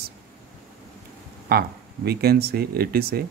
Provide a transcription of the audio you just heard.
R. We can say it is a